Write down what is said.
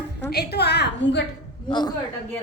એ તો આ મુગટ, મુગટ 11.